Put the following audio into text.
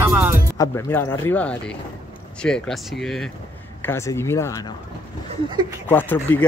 Vabbè, Milano arrivati. Si vede, classiche case di Milano. 4 Big.